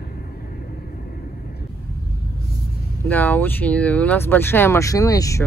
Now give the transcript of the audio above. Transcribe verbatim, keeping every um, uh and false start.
Да, очень. У нас большая машина еще.